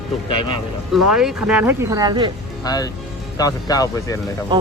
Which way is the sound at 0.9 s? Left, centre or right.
Centre.